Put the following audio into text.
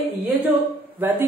ये जो वैदिक।